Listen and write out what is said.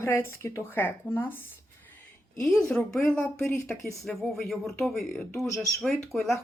Грецький то хек у нас. І зробила пиріг такий сливовий, йогуртовий, дуже швидко і легко.